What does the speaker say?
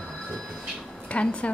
Cancel.